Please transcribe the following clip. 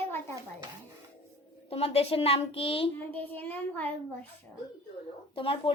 কথা বলে। তোমার দেশের নাম কি? আমার দেশের নাম ভারতবর্ষ। তোমার।